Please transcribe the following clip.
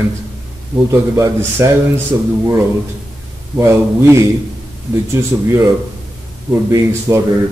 We'll talk about the silence of the world while we, the Jews of Europe, were being slaughtered.